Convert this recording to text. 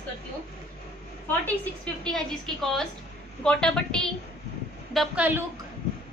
करती हूँ। 4650 है जिसकी कॉस्ट। गोटा पट्टी, दबका लुक।